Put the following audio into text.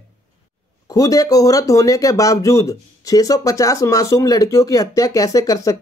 खुद एक औरत होने के बावजूद 650 मासूम लड़कियों की हत्या कैसे कर सकती।